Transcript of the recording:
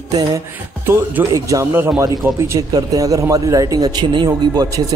हैं तो जो एग्जामिनर हमारी कॉपी चेक करते हैं, अगर हमारी राइटिंग अच्छी नहीं होगी, वो अच्छे से।